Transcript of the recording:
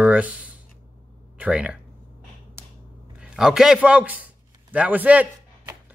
Trainer. Okay, folks, that was it.